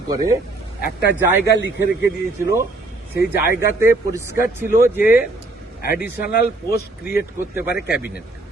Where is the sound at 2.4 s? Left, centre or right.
Centre.